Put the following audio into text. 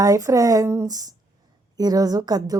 Hi friends, ఈరోజు కద్దు.